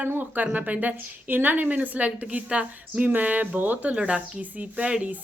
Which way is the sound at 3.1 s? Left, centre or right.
Right.